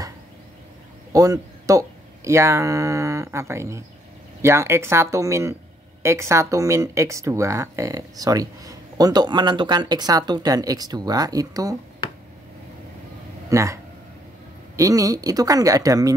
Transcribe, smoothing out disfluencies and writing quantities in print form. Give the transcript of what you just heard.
Untuk yang apa ini? Yang X1 min X2, sorry. Untuk menentukan X1 dan X2 itu, nah, ini itu kan nggak ada min.